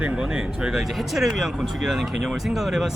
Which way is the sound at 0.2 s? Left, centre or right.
Centre.